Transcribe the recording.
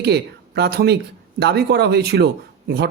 থেকে প্রাথমিক দাবি করা হয়েছিল।